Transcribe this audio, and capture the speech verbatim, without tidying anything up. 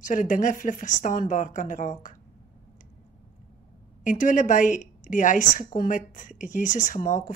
sodat dinge vir hulle verstaanbaar kan raak. En toe hulle by die huis gekom het, het Jesus gemaak of